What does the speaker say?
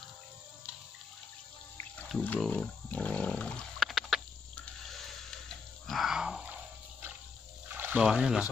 Tuh bro. Oh. Wow. Bawahnya lah.